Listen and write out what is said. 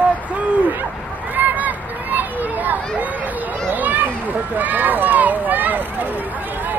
I want to see you hit that ball like last night.